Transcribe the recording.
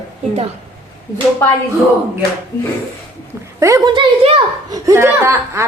इथं. झोप आली, झोप. ए, कोणत्या इथे? तर आता.